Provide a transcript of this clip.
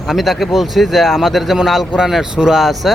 আমি তাকে বলছি যে আমাদের যেমন আল কোরআনের সূরা আছে,